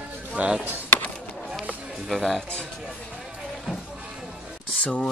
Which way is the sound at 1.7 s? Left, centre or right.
Right.